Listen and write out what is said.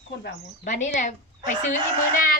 คนแบบ บัดนี้แหละไปซื้อที่มื้อหน้า